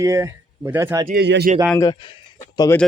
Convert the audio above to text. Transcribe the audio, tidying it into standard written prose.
બધા સાચી ગયા છીએ, કારણ કે પગથિયાં.